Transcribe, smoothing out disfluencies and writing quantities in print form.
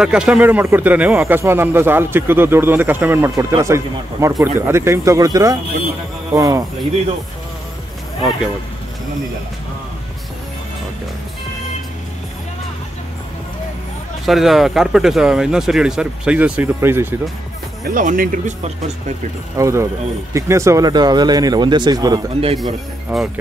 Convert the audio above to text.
ಕಸ್ಟಮೈಡ್ ಮಾಡ್ಕೊಡ್ತೀರಾ ನೀವು? ಅಕಸ್ಮಾತ್ ನಮ್ಮದು ಹಾಲ್ ಚಿಕ್ಕದು ದೊಡ್ಡದು ಅಂದರೆ ಕಸ್ಟಮೈಡ್ ಮಾಡ್ಕೊಡ್ತೀರಾ? ಸೈಜ್ ಮಾಡ್ಕೊಡ್ತೀರಾ? ಅದಕ್ಕೆ ಟೈಮ್ ತೊಗೊಳ್ತೀರಾ? ಇದು ಇದು. Okay okay. ಇನ್ನೊಂದಿದೆಯಲ್ಲ. Okay sir, ಇದು ಕಾರ್ಪೆಟ್ ಇನ್ನೊಂದು ಸರಿ ಹೇಳಿ ಸರ್, ಸೈಜಸ್ ಇದು, ಪ್ರೈಸಸ್ ಇದು. ಎಲ್ಲ ₹190 per square feet. ಹೌದು ಹೌದು. ಥಿಕ್ನೆಸ್ ಅವೆಲ್ಲ ಏನಿಲ್ಲ, ಒಂದೇ ಸೈಜ್ ಬರುತ್ತೆ. ಒಂದೇ ಇದು ಬರುತ್ತೆ. ಓಕೆ.